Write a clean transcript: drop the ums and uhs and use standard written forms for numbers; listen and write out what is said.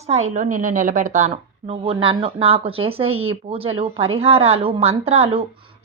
స్థాయిలో నిన్ను నిలబెడతాను. నువ్వు నన్ను నాకు చేసే ఈ పూజలు, పరిహారాలు, మంత్రాలు.